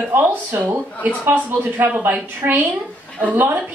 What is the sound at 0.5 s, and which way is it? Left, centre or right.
A woman's voice, right.